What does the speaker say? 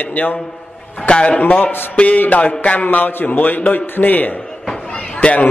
ញោមកើតមកស្ពាយដោយកម្មមកជាមួយដូចគ្នាទាំង។